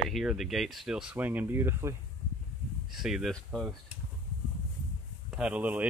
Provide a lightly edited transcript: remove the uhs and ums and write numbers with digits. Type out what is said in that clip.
Right here, the gate's still swinging beautifully. See this post had a little